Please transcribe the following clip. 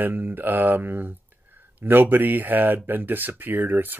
And nobody had been disappeared or